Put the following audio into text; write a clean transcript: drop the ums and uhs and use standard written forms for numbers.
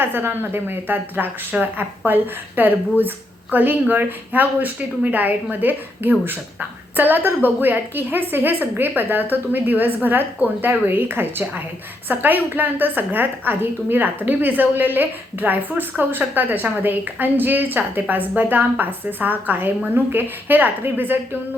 बाजारांमध्ये मिळतात. द्राक्ष, ॲपल, टरबूज, कलिंगड ह्या गोष्टी तुम्ही डाएटमध्ये घेऊ शकता. चला तर बघूयात की हे सगळे पदार्थ तुम्ही दिवसभरात कोणत्या वेळी खायचे आहेत. सकाळी उठल्यानंतर सगळ्यात आधी तुम्ही रात्री भिजवलेले ड्रायफ्रूट्स खाऊ शकता. त्याच्यामध्ये एक अंजीर, 4 ते 5 बदाम, 5 ते 6 काळे मनुके हे रात्री भिजत ठेवून.